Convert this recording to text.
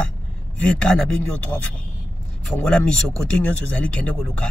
VK, nabengi yo trois fois, fongola miso kote nyonso ozali, kende koluka.